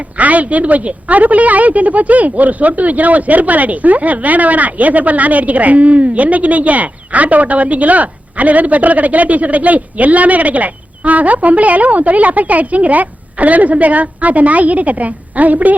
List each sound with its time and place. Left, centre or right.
0.2 s a woman's voice: right